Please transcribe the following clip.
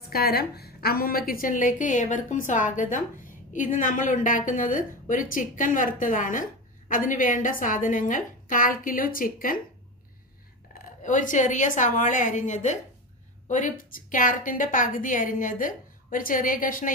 നമസ്കാരം, അമ്മുമ്മ കിച്ചണിലേക്ക് ഏവർക്കും സ്വാഗതം. ഇന്ന് നമ്മൾ ഉണ്ടാക്കുന്നത് ഒരു ചിക്കൻ വറുത്തതാണ്. അതിന് വേണ്ട സാധനങ്ങൾ: 1/4 കിലോ ചിക്കൻ, ഒരു ചെറിയ സവാള അരിഞ്ഞത്, ഒരു ക്യാരറ്റിന്റെ പകുതി അരിഞ്ഞത്, ഒരു ചെറിയ കഷ്ണം.